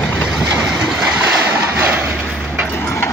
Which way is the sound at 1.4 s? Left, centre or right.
Right.